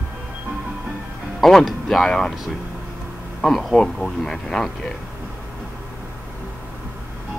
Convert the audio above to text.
I want to die, honestly. I'm a horrible Pokemon trainer. I don't care.